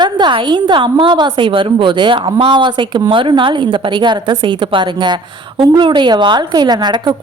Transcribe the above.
தொடர்ந்து 5 அமாவாசை வரும்போது அமாவாசைக்கு மறுநாள் இந்த பரிகாரத்தை செய்து பாருங்க. உங்களுடைய வாழ்க்கையில நடக்க